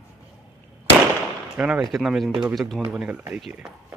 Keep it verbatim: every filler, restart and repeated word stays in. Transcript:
देखो ना गाइस कितना अमेजिंग, देखो अभी तक धुआं धुआं निकल रहा है, देखिए।